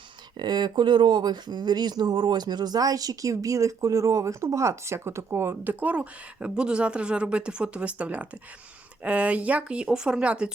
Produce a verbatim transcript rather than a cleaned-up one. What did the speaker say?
Кольорових, різного розміру, зайчиків, білих кольорових, ну, багато всякого такого декору. Буду завтра вже робити фото, виставляти. Як оформляти.